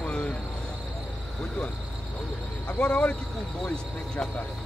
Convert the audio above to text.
Anos. 8 anos. Agora olha que com 2, como é que já tá.